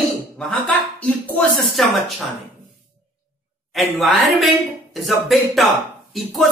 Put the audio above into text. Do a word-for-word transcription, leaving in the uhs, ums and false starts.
वहां का इकोसिस्टम अच्छा नहीं। Environment is a big term. Eco.